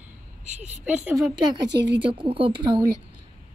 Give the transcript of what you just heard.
Și sper să vă placă acest video cu GoPro-ul.